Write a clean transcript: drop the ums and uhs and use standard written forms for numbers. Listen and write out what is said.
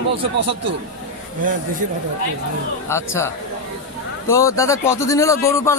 বলছে 75। হ্যাঁ, বেশি ভালো। আচ্ছা, তো দাদা কতদিন হলো গরু পালন?